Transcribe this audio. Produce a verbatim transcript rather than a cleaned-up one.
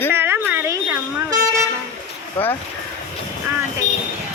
தலை மறையுது அம்மாவோட தலை. ஆ? ஆ, தெரியுது.